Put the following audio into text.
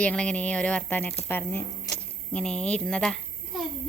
ഞങ്ങളിങ്ങനെ ഓരോ വർത്താനമൊക്കെ പറഞ്ഞ് ഇങ്ങനെ ഇരുന്നതാ.